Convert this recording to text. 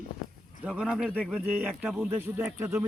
যখন আপনি দেখবেন যে একটা বুন্দে শুধু একটা জমি।